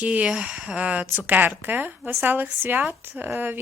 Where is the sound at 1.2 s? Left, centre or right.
Right.